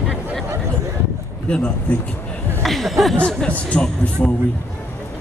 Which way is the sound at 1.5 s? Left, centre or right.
Centre.